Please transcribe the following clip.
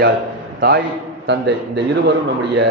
தாய் தந்தை இந்த இருவரும் நம்முடைய